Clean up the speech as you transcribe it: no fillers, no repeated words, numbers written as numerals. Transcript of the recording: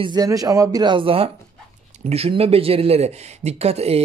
İzlenmiş ama biraz daha düşünme becerileri, dikkat.